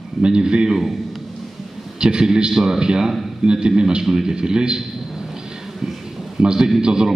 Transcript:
Μενιδίου και Φιλής τώρα πια, είναι τιμή μας που είναι και Φιλής, μας δείχνει το δρόμο.